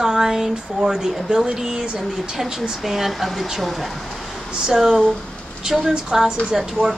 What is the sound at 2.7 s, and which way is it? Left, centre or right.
Speech, centre.